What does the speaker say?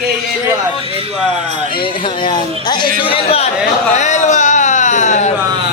L1. L1. Eh, ayan. Ay, si Elwan. Elwan.